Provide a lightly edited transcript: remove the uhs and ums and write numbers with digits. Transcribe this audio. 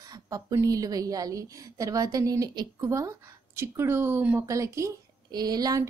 పప్పు నీళ్ళు వేయాలి. తర్వాత నేను ఎక్కువ చిక్కుడు మొక్కలకి ఎలాంటి